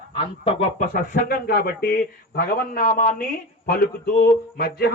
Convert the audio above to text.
అంత గొప్ప సత్సంగం కాబట్టి భగవన్నామాన్ని పలుకుతూ మధ్య.